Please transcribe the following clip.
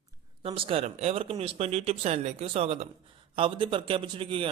നമസ്കാരം, ഏവർക്കും news point YouTube ചാനലിലേക്ക് സ്വാഗതം. അവധി പ്രഖ്യാപിച്ചിരിക്കുകയാണ്.